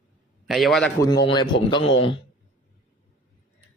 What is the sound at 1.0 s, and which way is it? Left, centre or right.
Speech, centre.